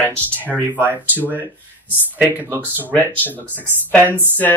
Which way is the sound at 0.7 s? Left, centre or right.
Right.